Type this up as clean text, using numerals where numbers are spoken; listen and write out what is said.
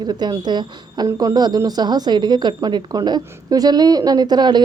ಇರುತ್ತೆ ಅಂತ ಅಂದ್ಕೊಂಡು ಅದನ್ನು ಸಹ ಸೈಡಿಗೆ ಕಟ್ ಮಾಡಿ ಇಟ್ಕೊಂಡೆ. ಯೂಶ್ವಲಿ ನಾನು ಈ ಥರ ಅಡುಗೆ.